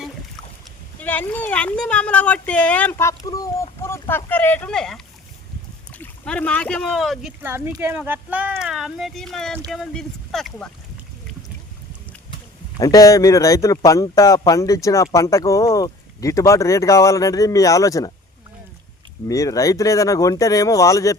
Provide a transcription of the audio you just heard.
ఇవన్నీ అన్నీ మమ్మల్ని కొట్టి ఏం పప్పులు ఉప్పులు తక్కువ రేటు ఉన్నాయా? మరి మాకేమో గిట్లా, మీకేమో గట్లా, అమ్మేటి మా దానికేమో దినుసు తక్కువ. అంటే మీరు రైతులు పంట పండించిన పంటకు గిట్టుబాటు రేటు కావాలనేది మీ ఆలోచన. మీరు రైతులు ఏదైనా కొంటేనేమో వాళ్ళు.